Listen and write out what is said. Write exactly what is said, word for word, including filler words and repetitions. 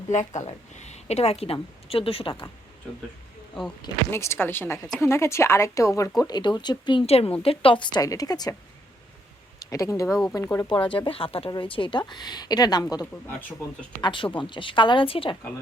Black colour, এটাও একই দাম, চোদ্দোশো টাকা। চোদ্দোশো। ওকে, নেক্সট কালেকশন দেখাচ্ছি। এখন দেখাচ্ছি আরেকটা ওভারকোট, এটা হচ্ছে প্রিন্টের মধ্যে টপ স্টাইলে, ঠিক আছে? এটা কিন্তু এভাবে ওপেন করে পরা যাবে, হাতাটা রয়েছে এটা। এটার দাম কত পড়বে? আটশো পঞ্চাশ টাকা। আটশো পঞ্চাশ। কালার আছে এটা? কালার।